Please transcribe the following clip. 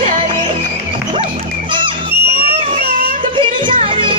तो फिर जा रे।